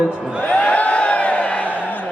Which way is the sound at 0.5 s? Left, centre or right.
Left.